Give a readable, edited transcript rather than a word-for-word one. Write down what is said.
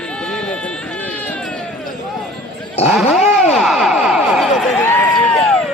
ఆహా!